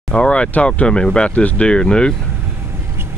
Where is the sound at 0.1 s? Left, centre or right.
Centre.